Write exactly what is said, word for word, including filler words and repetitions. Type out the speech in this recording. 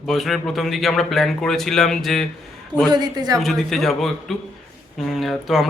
বছরের প্রথম দিকে আমরা প্ল্যান করেছিলাম যে পুজো দিতে যাব। পুজো দিতে যাব একটু। তো আমরা।